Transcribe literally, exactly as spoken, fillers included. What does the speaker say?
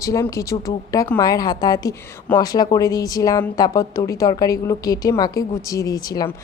ছিলাম কিছু টুকটাক মায়ের হাতাহাতি মশলা করে দিয়েছিলাম, তারপর তরি তরকারিগুলো কেটে মাকে গুছিয়ে দিয়েছিলাম।